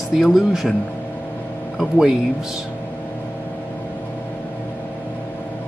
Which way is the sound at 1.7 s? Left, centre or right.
Centre.